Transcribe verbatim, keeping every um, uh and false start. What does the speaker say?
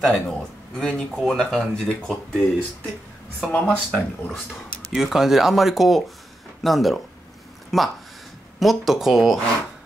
体の上にこんな感じで固定して、そのまま下に下ろすという感じで、あんまりこう、なんだろう。まあ、もっとこう、